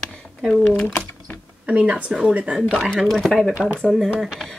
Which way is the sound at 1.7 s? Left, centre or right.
Right.